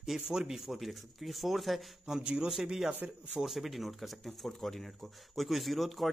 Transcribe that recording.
A4 B4 भी लिख सकते हैं, क्योंकि फोर्थ है तो हम 0 से भी या फिर 4 से भी डिनोट कर सकते हैं फोर्थ कोऑर्डिनेट को। कोई कोई जीरो।